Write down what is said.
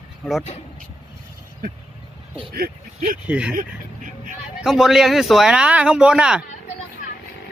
รถ เหี้ย ข้างบนเรียงที่สวยนะ ข้างบนน่ะ